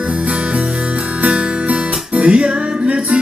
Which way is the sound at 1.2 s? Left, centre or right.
Right.